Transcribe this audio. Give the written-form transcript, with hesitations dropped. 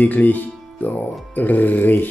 Wirklich so richtig.